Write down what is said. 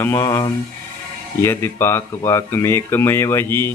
नमः। यदि पाकपाकमेकमेव हि।